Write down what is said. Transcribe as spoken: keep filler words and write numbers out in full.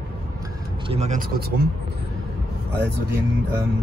Ich drehe mal ganz kurz rum. Also den ähm,